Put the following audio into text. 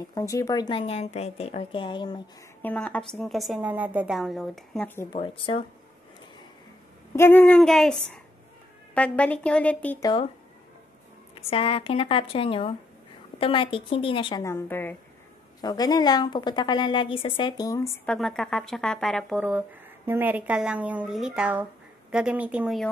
Kung Gboard man yan, pwede. Or kaya yung may mga apps din kasi na nada-download na keyboard. So, ganun lang guys. Pagbalik nyo ulit dito, sa kinakaptcha nyo, automatic, hindi na siya number. So, ganun lang. Pupunta ka lang lagi sa settings. Pag magka-captcha ka para puro numerical lang yung lilitaw, gagamitin mo yung